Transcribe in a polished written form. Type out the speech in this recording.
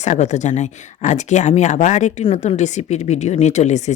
স্বাগত জানাই। আজকে আমি আবার একটি নতুন রেসিপির ভিডিও নিয়ে চলে এসেছি।